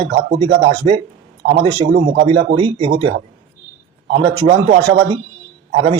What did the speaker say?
ঘাত প্রতিঘাত আসবে, আমাদের সেগুলো মোকাবিলা করেই এগোতে হবে। আমরা চূড়ান্ত আশাবাদী আগামী।